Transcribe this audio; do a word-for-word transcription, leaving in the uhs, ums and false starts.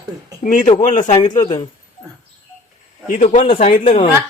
मी इथं कोणाला सांगितलं होतं? इथं कोणाला सांगितलं का?